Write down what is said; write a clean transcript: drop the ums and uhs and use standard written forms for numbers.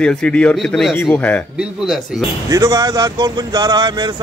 LCD और कितने की वो है। बिल्कुल ऐसे ही। जी तो गाइस आज कौन कौन जा रहा है मेरे साथ?